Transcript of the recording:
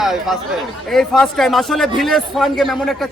এই first time. আসলে village fun game এমন একটা।